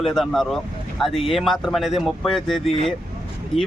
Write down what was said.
లేదన్నారు. అది ఏమాత్రం అనేది 30వ తేదీ.